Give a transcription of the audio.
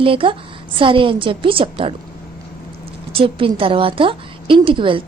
లేక సరే అని చెప్పి చెప్తాడు. చెప్పిన తర్వాత ఇంటికి వెళ్తాడు.